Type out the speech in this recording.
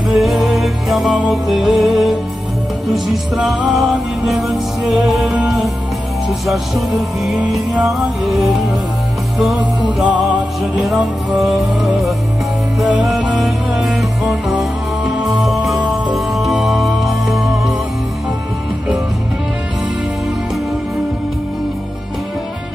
Me chiamavo te, tu sei strani dei pensieri, ci sei asciuto fino a ieri, che coraggio di non telefonare.